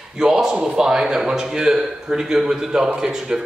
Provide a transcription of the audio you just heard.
You also will find that once you get pretty good with the double kicks or